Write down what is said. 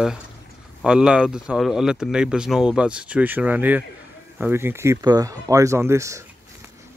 I'll let the neighbors know about the situation around here, and we can keep eyes on this.